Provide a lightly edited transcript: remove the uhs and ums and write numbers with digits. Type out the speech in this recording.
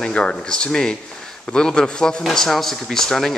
Garden, because to me, with a little bit of fluff in this house, it could be stunning.